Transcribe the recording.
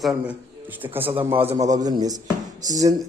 Mı? İşte kasadan malzeme alabilir miyiz? Sizin